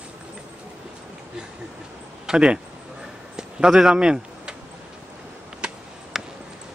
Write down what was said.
快点，到最上面。